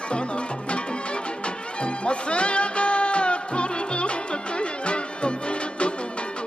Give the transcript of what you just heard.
Sana. Masaya da kurdum bebeği, kapıyı da buldum.